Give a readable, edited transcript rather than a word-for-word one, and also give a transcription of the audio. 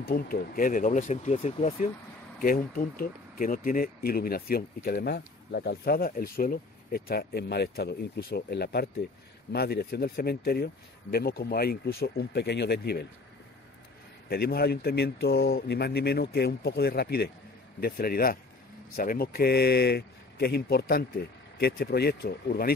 Punto que es de doble sentido de circulación, que es un punto que no tiene iluminación y que además la calzada, el suelo, está en mal estado. Incluso en la parte más dirección del cementerio vemos como hay incluso un pequeño desnivel. Pedimos al ayuntamiento ni más ni menos que un poco de rapidez, de celeridad. Sabemos que es importante que este proyecto urbanístico